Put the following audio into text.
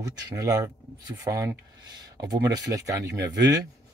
Schneller zu fahren, obwohl man das vielleicht gar nicht mehr will.